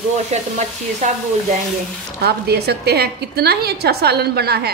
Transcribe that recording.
गोश्त, मच्छी सब भूल जाएंगे। आप देख सकते हैं कितना ही अच्छा सालन बना है।